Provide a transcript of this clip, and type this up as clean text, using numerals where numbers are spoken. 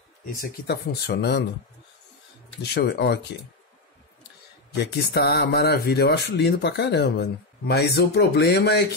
Esse aqui tá funcionando. Deixa eu ver, ó aqui. E aqui está a maravilha, eu acho lindo pra caramba, né? Mas o problema é que